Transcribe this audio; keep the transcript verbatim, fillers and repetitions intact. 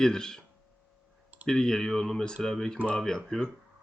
Gelir. Biri geliyor, onu mesela belki mavi yapıyor.